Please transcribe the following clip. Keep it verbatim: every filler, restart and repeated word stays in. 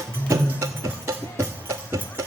(no speech)